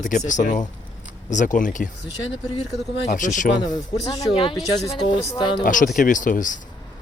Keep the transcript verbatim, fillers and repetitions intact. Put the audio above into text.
Таке постанова? Закон який? Звичайна перевірка документів. Прошу А що що? пана, ви в курсі, На наявність, що під час що ви не військового стану. А що таке військовий?